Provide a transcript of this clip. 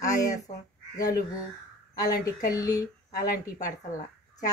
ఆయాసం, జలుబు, అలాంటి కల్లి అలాంటివి పడతల్లా.